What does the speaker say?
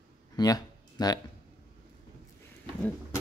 Nhá. Đấy.